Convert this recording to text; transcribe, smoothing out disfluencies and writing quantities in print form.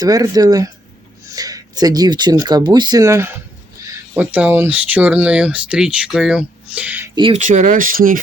Твердили. Це дівчинка Бусіна, ота он з чорною стрічкою. І вчорашній.